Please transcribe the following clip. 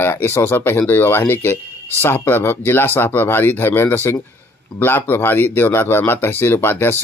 इस अवसर पर हिंदू युवा वाहिनी के जिला सह प्रभारी धर्मेंद्र सिंह, ब्लॉक प्रभारी देवनाथ वर्मा, तहसील उपाध्यक्ष।